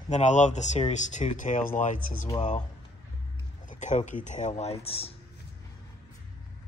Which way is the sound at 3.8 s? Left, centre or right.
Centre.